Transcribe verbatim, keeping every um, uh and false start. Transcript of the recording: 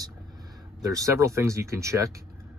There's several things you can check.